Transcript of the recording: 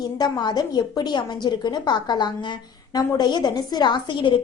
இந்த மாதம் எப்படி அமைஞ்சிருக்குன்னு பார்க்கலாங்க. நம்முடைய தனுசு ராசியில்.